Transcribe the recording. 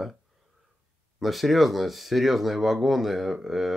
Но серьезно, серьезные вагоны.